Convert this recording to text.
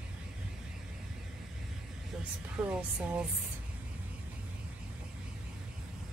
Those pearl cells.